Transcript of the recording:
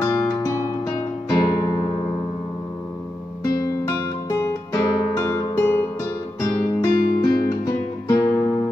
(no speech)